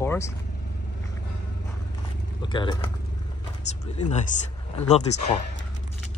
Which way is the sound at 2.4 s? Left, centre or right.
Centre.